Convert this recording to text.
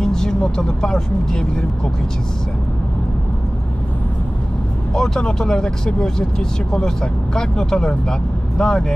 İncir notalı parfüm diyebilirim koku için size. Orta notalara da kısa bir özet geçecek olursak kalp notalarında nane,